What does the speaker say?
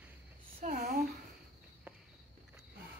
So, oh,